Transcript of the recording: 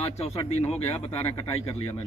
आज 64 दिन हो गया, बता रहे हैं कटाई कर लिया मैंने।